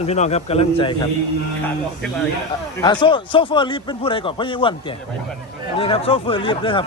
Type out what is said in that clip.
พี่น้องครับกำลังใจครับ โซเฟอร์รีบเป็นผู้ใดก่อนพ่อยี่อ้วนแก นี่ครับโซเฟอร์รีบด้วยครับ